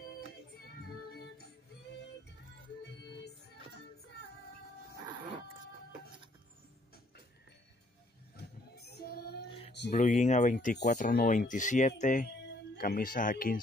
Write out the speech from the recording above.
Blue jean a 24.97, camisas a 15.